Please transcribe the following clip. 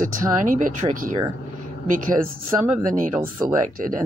A tiny bit trickier because some of the needles selected and